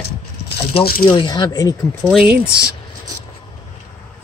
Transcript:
I don't really have any complaints.